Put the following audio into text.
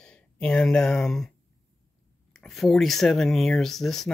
And 47 years, this